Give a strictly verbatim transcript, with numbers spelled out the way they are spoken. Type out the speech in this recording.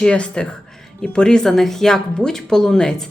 Чистих і порізаних як будь полуниць.